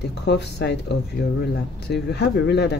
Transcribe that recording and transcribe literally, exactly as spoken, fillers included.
the curved side of your ruler. So if you have a ruler that